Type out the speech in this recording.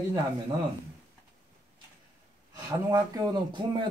이냐 하면은 한웅학교는 9m.